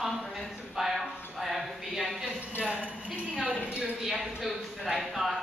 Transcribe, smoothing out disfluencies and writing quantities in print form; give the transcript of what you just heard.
Comprehensive biography. I'm just picking out a few of the episodes that I thought